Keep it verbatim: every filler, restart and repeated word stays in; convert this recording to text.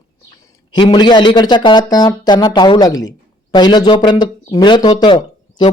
ही मुलगी अलीकडच्या काळात त्यांना त्यांना टाळू लागली. पहिलं जोपर्यंत मिळत होतं.